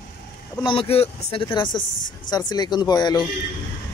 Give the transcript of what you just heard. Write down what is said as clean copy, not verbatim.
അപ്പം നമുക്ക് cent Teresa's ചർച്ചിലേക്കൊന്ന് പോയാലോ?